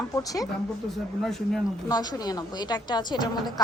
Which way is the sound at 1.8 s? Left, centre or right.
Centre.